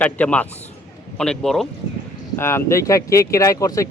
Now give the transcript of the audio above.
চারটে মাছ অনেক বড়। দেখা কে ক্রয় করছে।